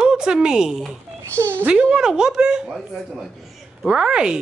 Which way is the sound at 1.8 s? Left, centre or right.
Centre.